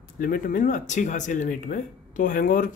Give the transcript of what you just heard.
Limit में, अच्छी खासी लिमिट में, तो हैंगओवर।